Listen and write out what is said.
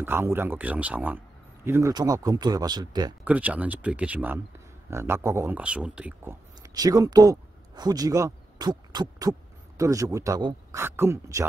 강우량과 기상 상황 이런 걸 종합 검토해 봤을 때 그렇지 않은 집도 있겠지만 낙과가 오는 과수원도 있고, 지금 또 후지가 툭툭툭 떨어지고 있다고 가끔.